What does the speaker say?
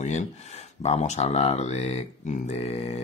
Bien. Vamos a hablar de